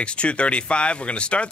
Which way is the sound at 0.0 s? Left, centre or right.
Left.